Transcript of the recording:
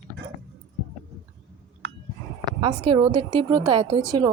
আজকে রোদের তীব্রতা এতই ছিল।